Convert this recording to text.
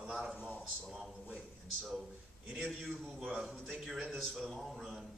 A lot of loss along the way. And so any of you who think you're in this for the long run,